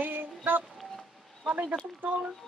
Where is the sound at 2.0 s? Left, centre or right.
Right.